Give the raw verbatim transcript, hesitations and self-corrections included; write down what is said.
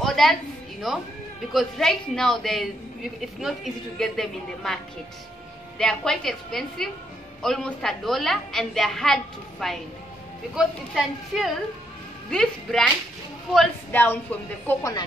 Orders, you know, because right now there it's not easy to get them in the market. They are quite expensive, almost a dollar, and they're hard to find because it's until this branch falls down from the coconut.